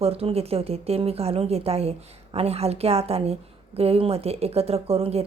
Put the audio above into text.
परतून घेतले होते ते मी घालून घेत आहे आणि हलक्या हाताने ग्रेव्हीमध्ये एकत्र करून घेत.